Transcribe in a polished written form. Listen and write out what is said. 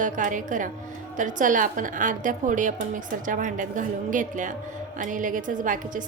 सहकार्य करा. तर चला, आपण अर्ध्या फोडी आपण मिक्सरच्या भांड्यात घालून घेतल्या आणि लगेचच बाकीचे.